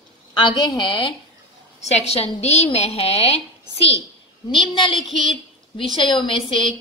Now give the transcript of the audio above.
आगे है section D में है सी, निम्नलिखित विषयों में से।